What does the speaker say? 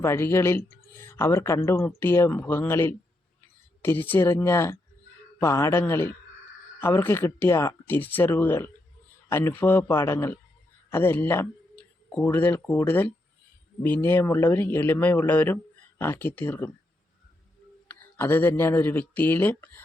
വഴികളിൽ അവർ കണ്ടുമുട്ടിയ മുഖങ്ങളിൽ, തിരിച്ചറിഞ്ഞ പാഠങ്ങളിൽ, അവർക്ക് കിട്ടിയ തിരിച്ചറിവുകൾ, അനുഭവ പാഠങ്ങൾ, അതെല്ലാം കൂടുതൽ കൂടുതൽ വിനയമുള്ളവരും എളിമയുള്ളവരും ആക്കി തീർക്കും. അത് തന്നെയാണ് ഒരു വ്യക്തിയിൽ.